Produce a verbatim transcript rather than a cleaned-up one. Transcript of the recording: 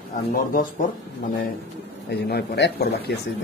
আর নর দশ পর, মানে এই যে নয় পর, এক পর বাকি আছে।